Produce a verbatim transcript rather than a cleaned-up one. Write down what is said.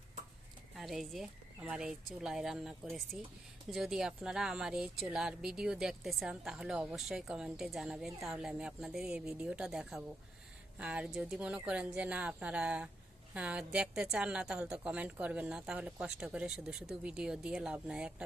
আর এই যে আমার এই চুলায় রান্না করেছি। যদি আপনারা আমার এই চুলার ভিডিও দেখতে চান তাহলে অবশ্যই কমেন্টে জানাবেন, তাহলে আমি আপনাদের এই ভিডিওটা দেখাবো। আর যদি মনে করেন যে না আপনারা দেখতে চান না, তাহলে তো কমেন্ট করবেন না, তাহলে কষ্ট করে শুধু শুধু ভিডিও দিয়ে লাভ নাই। একটা।